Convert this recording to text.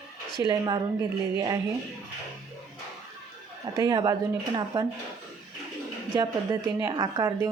शिलाई मारून घेतलेली आहे. आता ह्या बाजूने पण आपण ज्या पद्धतीने आकार देऊन.